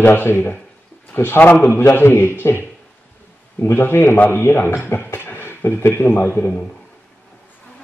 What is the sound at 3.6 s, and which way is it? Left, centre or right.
A man's voice, left.